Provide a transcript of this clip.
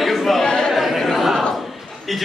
И знал.